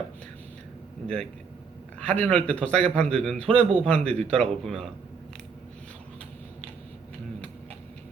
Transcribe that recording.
이제 할인할 때 더 싸게 파는 데는 손해 보고 파는 데도 있더라고 보면.